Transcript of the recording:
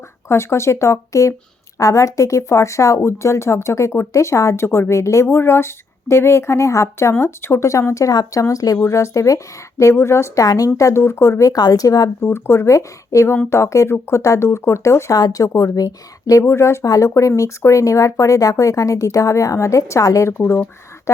খসখসে ত্বককে আবার থেকে ফর্সা, উজ্জ্বল, ঝকঝকে করতে সাহায্য করবে। লেবুর রস দেবে এখানে হাফ চামচ, ছোটো চামচের হাফ চামচ লেবুর রস দেবে। লেবুর রস ট্যানিংটা দূর করবে, কালচে ভাব দূর করবে এবং ত্বকের রুক্ষতা দূর করতেও সাহায্য করবে। লেবুর রস ভালো করে মিক্স করে নেওয়ার পরে দেখো এখানে দিতে হবে আমাদের চালের গুঁড়ো। তো।